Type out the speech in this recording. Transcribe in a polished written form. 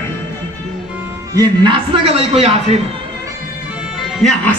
यहाँ नाच्नका लागि कोही आएको छैन, यहाँ।